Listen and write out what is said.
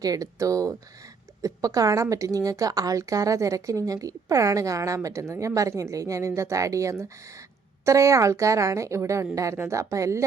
എടുത്തു. ഇപ്പോൾ കാണാൻ പറ്റും നിങ്ങൾക്ക് ആൾക്കാരുടെ തിരക്ക്, നിങ്ങൾക്ക് ഇപ്പോഴാണ് കാണാൻ പറ്റുന്നത്. ഞാൻ പറഞ്ഞില്ലേ ഞാൻ എന്താ താടിയെന്ന്, ഇത്രയും ആൾക്കാരാണ് ഇവിടെ ഉണ്ടായിരുന്നത്. അപ്പോൾ.